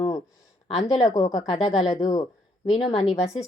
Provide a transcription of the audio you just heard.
అందులకు ఒక కథ గలదు, వినుమని.